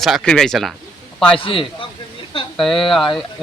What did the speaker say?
চাকরি পাইছে না? পাইছি। তাই।